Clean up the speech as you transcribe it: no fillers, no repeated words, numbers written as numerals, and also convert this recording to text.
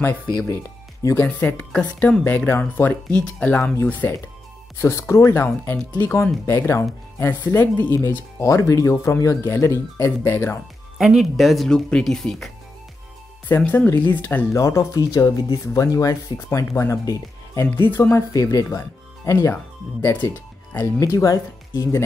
My favorite. You can set custom background for each alarm you set. So scroll down and click on background and select the image or video from your gallery as background. And it does look pretty sick. Samsung released a lot of features with this One UI 6.1 update, and these were my favorite one. And yeah, that's it. I'll meet you guys in the next.